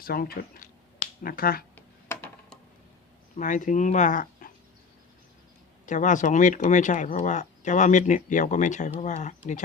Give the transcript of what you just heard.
2 ชุด นะคะ หมายถึงว่า จะว่า2 เม็ดก็ไม่ใช่เพราะว่าจะว่าเม็ดเนี่ยเดียวก็ไม่ใช่เพราะว่าดิ